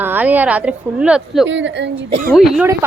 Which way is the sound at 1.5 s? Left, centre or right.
Right.